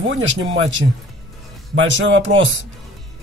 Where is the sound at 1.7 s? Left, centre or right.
Right.